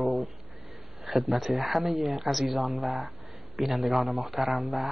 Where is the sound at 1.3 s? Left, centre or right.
Centre.